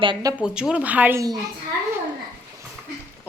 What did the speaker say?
ব্যাগটা প্রচুর ভারী।